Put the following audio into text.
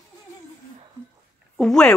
Ouais.